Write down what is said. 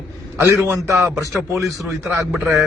ಅಲ್ಲಿರುವಂತ ಭ್ರಷ್ಟ ಪೊಲೀಸರು ಈ ತರ ಆಗ್ಬಿಟ್ರೆ.